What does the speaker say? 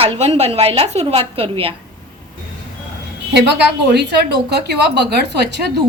कालवण बनवायला सुरुवात करूया. हे बघा, गोळीचं डोकं किंवा बगड स्वच्छ धुवून.